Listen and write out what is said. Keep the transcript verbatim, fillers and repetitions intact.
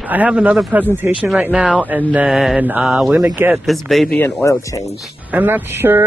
I have another presentation right now, and then uh, we're gonna get this baby an oil change. I'm not sure.